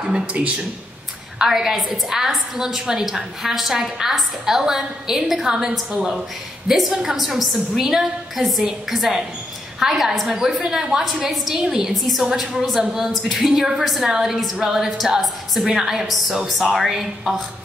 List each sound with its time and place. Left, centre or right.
0.0 s speech: right
1.4 s a woman's voice: centre
11.9 s a woman's voice: centre